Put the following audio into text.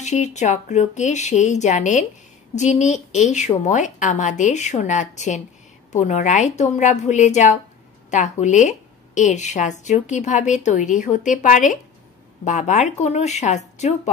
চক্রকে সেই জানেন যিনি এই সময় আমাদের শোনাচ্ছেন। পুনরায় তোমরা ভুলে যাও, তাহলে এর শাস্ত্র কিভাবে তৈরি হতে পারে? বাবার কোনো শাস্ত্র।